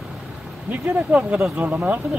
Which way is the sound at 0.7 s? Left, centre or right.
Right.